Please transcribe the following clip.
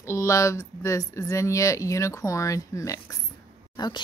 Love this Zinnia unicorn mix. Okay.